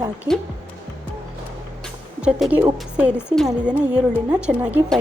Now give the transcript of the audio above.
ಹಾಕಿ, ಜೊತೆಗೆ ಉಪ್ಪು ಸೇರಿಸಿ ನಾನು ಇದನ್ನು ಈರುಳ್ಳಿನ ಚೆನ್ನಾಗಿ ಫ್ರೈ.